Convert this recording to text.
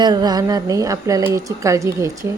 राहणार नाही, आपल्याला याची काळजी घ्यायची.